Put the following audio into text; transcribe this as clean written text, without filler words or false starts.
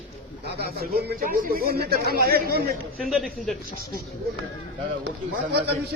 दादा, आता 2 मिनिटं बोलतो, 2 मिनिटं थांबा, एक 2 मिनिटं. Synthetic, synthetic. महत्वाचा विषय.